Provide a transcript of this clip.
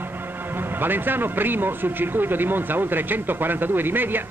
Valenzano primo sul circuito di Monza, oltre 142 di media,